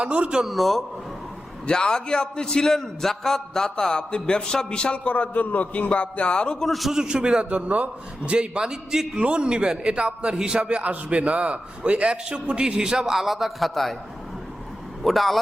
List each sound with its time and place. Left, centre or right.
0.0 s a man's voice: right
0.4 s a man's voice: centre
1.6 s a man's voice: centre
5.1 s a man's voice: left
6.7 s a man's voice: centre
6.9 s a man's voice: centre
7.5 s a man's voice: right; by 13.1 s centre
13.1 s a man's voice: centre
15.0 s a man's voice: centre